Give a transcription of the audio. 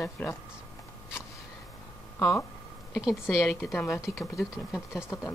För att, ja, jag kan inte säga riktigt än vad jag tycker om produkterna för jag har inte testat den.